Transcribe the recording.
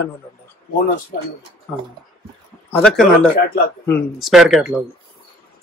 ഉണ്ടോ? Owners manual. ആ, അതൊക്കെ നല്ല catalogue. Spare catalogue.